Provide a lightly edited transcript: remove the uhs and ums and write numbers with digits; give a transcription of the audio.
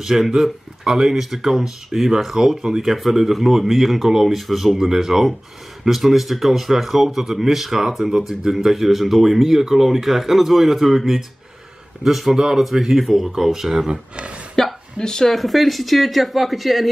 Zenden. Alleen is de kans hierbij groot, want ik heb verder nog nooit mierenkolonies verzonden en zo. Dus dan is de kans vrij groot dat het misgaat en dat je dus een dode mierenkolonie krijgt. En dat wil je natuurlijk niet. Dus vandaar dat we hiervoor gekozen hebben. Ja, dus gefeliciteerd Jeff Bakkertje en